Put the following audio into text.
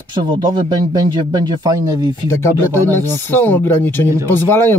Bezprzewodowy, będzie fajne Wi-Fi. Te kable to jednak są ograniczeniem, pozwalają.